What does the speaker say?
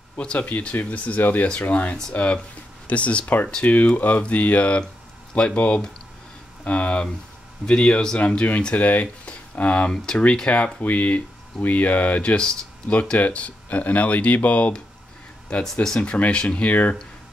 What's up, YouTube? This is LDS Reliance. This is part two of the light bulb videos that I'm doing today. To recap, we just looked at an LED bulb. That's this information here.